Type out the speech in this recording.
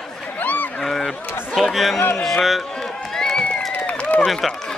Powiem tak.